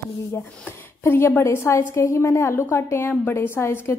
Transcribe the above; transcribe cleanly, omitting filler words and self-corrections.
ली है। फिर ये बड़े साइज़ के ही मैंने आलू काटे हैं, बड़े साइज़ के।